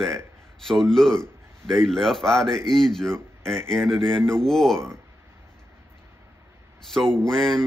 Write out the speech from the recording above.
At. So look, they left out of Egypt and entered in the war. So when